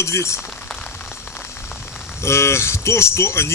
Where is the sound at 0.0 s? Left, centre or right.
Left.